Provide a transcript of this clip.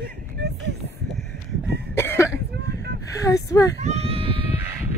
I swear.